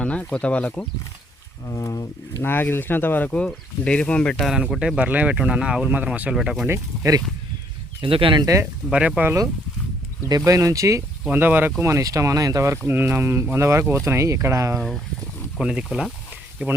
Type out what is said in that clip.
అన్న కొత్త వాళ్ళకు నాకు తెలిసినంత వరకు డైరీ ఫామ్ పెట్టాలనుకుంటే బర్రెలే పెట్టుండి అన్న, ఆవులు మాత్రం అస్సలు పెట్టకండి. ఎరి ఎందుకనంటే బర్రె పాలు 70 నుంచి 100 వరకు మన ఇష్టం అన్న, ఎంతవరకు 100 వరకు పోతున్నాయి ఇక్కడ కొన్ని దిక్కుల. ఇప్పుడు.